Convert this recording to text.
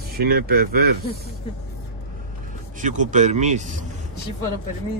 Și ne pe vers. Și cu permis. Și fără permis.